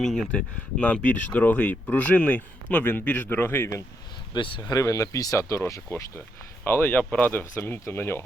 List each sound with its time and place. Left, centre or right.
0.0 s speech: centre; by 3.8 s left
4.4 s speech: left
4.7 s speech: left
6.7 s speech: left
7.6 s speech: left